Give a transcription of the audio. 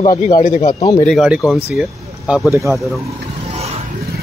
बाकी गाड़ी दिखाता हूँ, मेरी गाड़ी कौन सी है आपको दिखा दे रहा हूँ।